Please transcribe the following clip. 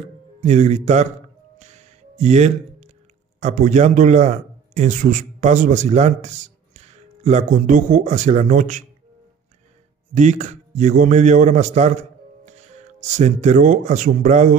ni de gritar, y él, apoyándola en sus pasos vacilantes, la condujo hacia la noche. Dick llegó media hora más tarde. Se enteró asombrado.